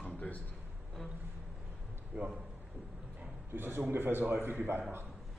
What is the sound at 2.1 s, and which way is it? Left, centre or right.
Speech, right.